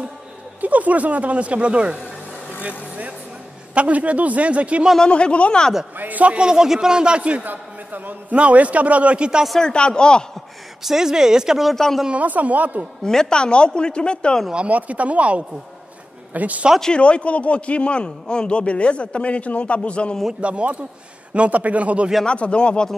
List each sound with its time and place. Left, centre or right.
0.6 s a man's voice: right
3.7 s a man's voice: right
4.9 s a man's voice: centre
5.9 s a man's voice: right
7.4 s a man's voice: right
9.6 s speech: centre
10.8 s speech: centre
11.7 s speech: centre
12.1 s a man's voice: right
13.0 s a man's voice: centre
14.5 s a man's voice: right
16.8 s a man's voice: left
20.3 s a man's voice: right
22.2 s a man's voice: left